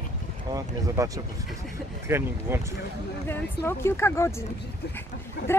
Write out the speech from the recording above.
O, nie zobaczę, bo trening włączył. Więc no kilka godzin.